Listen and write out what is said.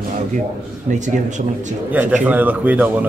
You need to give them something to Yeah, definitely. Look, we don't want